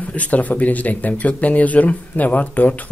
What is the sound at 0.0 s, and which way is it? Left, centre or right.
Speech, left.